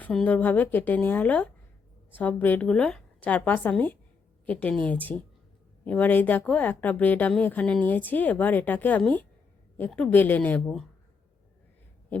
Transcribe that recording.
সুন্দরভাবে কেটে নেওয়া হলো। সব ব্রেডগুলো চারপাশ আমি কেটে নিয়েছি। এবার এই দেখো একটা ব্রেড আমি এখানে নিয়েছি। এবার এটাকে আমি একটু বেলে নেব।